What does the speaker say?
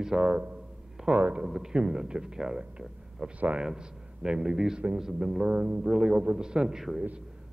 Are part of the cumulative character of science. Namely, these things have been learned really over the centuries.